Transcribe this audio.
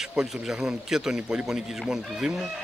Πόλης των Ψαχνών και των υπολοίπων οικισμών του Δήμου.